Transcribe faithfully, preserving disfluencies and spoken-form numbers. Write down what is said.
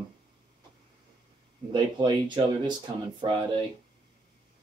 They play each other this coming Friday.